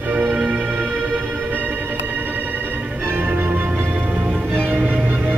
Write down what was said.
(no speech)